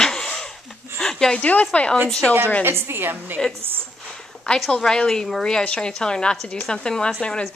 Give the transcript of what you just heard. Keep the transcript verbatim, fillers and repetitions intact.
Yeah, I do it with my own children. it's The M, it's the M names. It's, I told Riley Marie, I was trying to tell her not to do something last night when I was